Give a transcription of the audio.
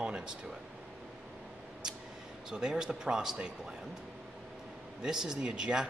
Components to it. So there's the prostate gland. This is the ejaculate.